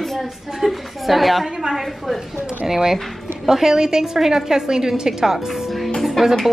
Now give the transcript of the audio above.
So yeah. Anyway. Well, Haley, thanks for hanging out with Keslie and doing TikToks. It was a